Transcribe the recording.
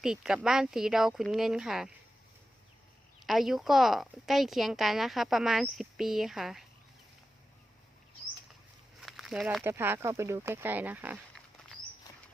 ติดกับบ้านสีดอขุนเงินค่ะ อายุก็ใกล้เคียงกันนะคะ ประมาณ10 ปีค่ะ เดี๋ยวเราจะพาเข้าไปดูใกล้ๆนะคะ